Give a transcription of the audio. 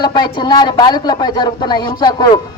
చిన్నారి బాలికలపై జరుగుతున్న హింసకు.